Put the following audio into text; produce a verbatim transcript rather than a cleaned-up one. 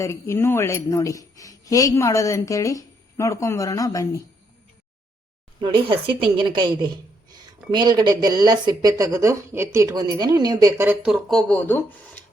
ಇನ್ನೂ ಒಳ್ಳೇದು. ನೋಡಿ, ಹೇಗೆ ಮಾಡೋದು ಅಂತೇಳಿ ನೋಡ್ಕೊಂಬರೋಣ ಬನ್ನಿ. ನೋಡಿ, ಹಸಿ ತೆಂಗಿನಕಾಯಿ ಇದೆ. ಮೇಲ್ಗಡೆದೆಲ್ಲ ಸಿಪ್ಪೆ ತೆಗೆದು ಎತ್ತಿ ಇಟ್ಕೊಂಡಿದ್ದೇನೆ. ನೀವು ಬೇಕಾದ್ರೆ ತುರ್ಕೋಬೋದು.